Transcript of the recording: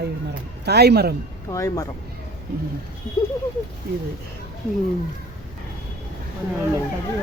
மரம், தாய் மரம். தாய் மரம். இது.